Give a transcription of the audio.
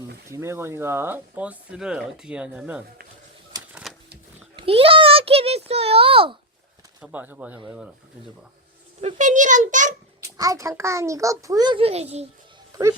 김혜건이가 버스를 어떻게 하냐면 이렇게 됐어요. 줘봐, 줘봐, 줘봐, 이거는 볼펜 줘봐. 볼펜이랑 딱. 아, 잠깐 이거 보여줘야지.